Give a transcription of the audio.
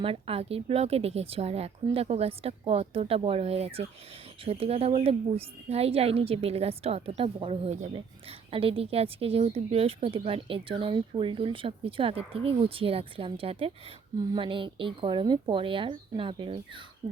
আমার আগের ব্লগে দেখেছো। আর এখন দেখো গাছটা কতটা বড় হয়ে গেছে। সত্যি কথা বলতে বুঝতেই যায়নি যে বেল গাছটা অতটা বড় হয়ে যাবে। আর এদিকে আজকে যেহেতু বৃহস্পতিবার, এর জন্য আমি ফুল টুল সব কিছু আগের থেকে গুছিয়ে রাখছিলাম, যাতে মানে এই গরমে পরে আর না বেরোয়।